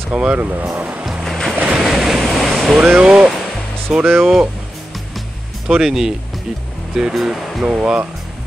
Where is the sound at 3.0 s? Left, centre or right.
Centre.